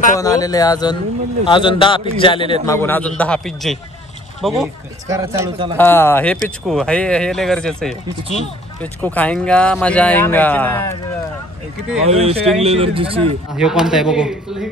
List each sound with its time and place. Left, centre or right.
0.2 s a man's voice: centre
5.8 s speech: centre
9.0 s speech: centre
12.0 s speech: centre
13.6 s speech: centre